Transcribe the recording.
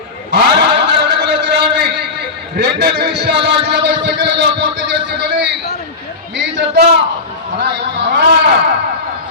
600 అడుగుల దూరాన్ని 2 నిమిషాల 20 సెకండ్లలో పూర్తి చేసుకుని మీ జత.